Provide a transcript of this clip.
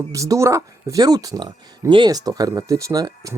Bzdura wierutna. Nie jest to hermetyczne.